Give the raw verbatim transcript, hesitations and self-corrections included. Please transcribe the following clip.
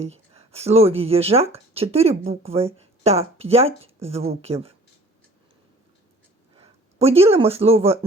В слові їжак чотири букви та п'ять звуків. Поділимо слово.